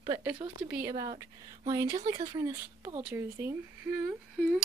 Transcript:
But it's supposed to be about why Angelica's wearing this football jersey.